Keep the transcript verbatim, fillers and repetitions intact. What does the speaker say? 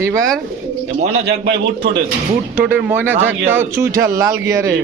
এবার ময়না যাক ভাই, বুট ঠোঁটের। বুট ঠোঁটের ময়না ঝাঁক, তাও চুইঠাল লাল গিয়ারে।